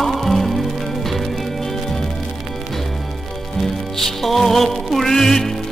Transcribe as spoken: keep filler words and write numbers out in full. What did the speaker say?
촛불.